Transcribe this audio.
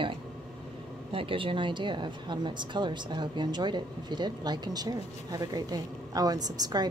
Anyway, that gives you an idea of how to mix colors. I hope you enjoyed it. If you did, like and share. Have a great day. Oh, and subscribe.